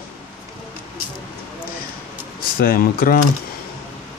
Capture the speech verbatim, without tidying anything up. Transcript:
Ставим экран.